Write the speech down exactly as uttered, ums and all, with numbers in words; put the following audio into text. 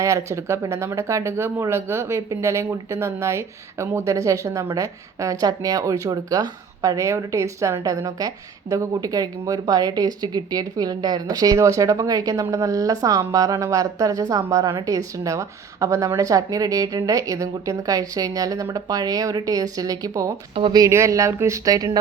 അരച്ചെടുക്കുക. പിന്നെ നമ്മുടെ കടുക്, മുളക്, വേപ്പിന്റെ ഇലയും കൂട്ടിയിട്ട് നന്നായി മൂത്തതിന് ശേഷം നമ്മുടെ ചട്നി ഒഴിച്ചു കൊടുക്കുക. പഴയ ഒരു ടേസ്റ്റാണ് കേട്ടോ അതിനൊക്കെ. ഇതൊക്കെ കൂട്ടി കഴിക്കുമ്പോൾ ഒരു പഴയ ടേസ്റ്റ് കിട്ടിയൊരു ഫീൽ ഉണ്ടായിരുന്നു. പക്ഷേ ഈ ദോശയോടൊപ്പം കഴിക്കാൻ നമ്മുടെ നല്ല സാമ്പാറാണ്, വറുത്തരച്ച സാമ്പാറാണ് ടേസ്റ്റ് ഉണ്ടാവുക. അപ്പോൾ നമ്മുടെ ചട്നി റെഡി ആയിട്ടുണ്ട്. ഇതും കൂട്ടി ഒന്ന് കഴിച്ചു കഴിഞ്ഞാൽ നമ്മുടെ പഴയ ഒരു ടേസ്റ്റിലേക്ക് പോകും. അപ്പോൾ വീഡിയോ എല്ലാവർക്കും ഇഷ്ടമായിട്ടുണ്ടാവും.